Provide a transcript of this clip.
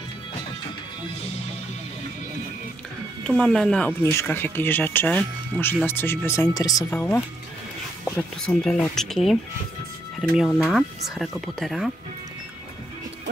Tu mamy na obniżkach jakieś rzeczy. Może nas coś by zainteresowało. Akurat tu są breloczki. Hermiona z Harry'ego Pottera.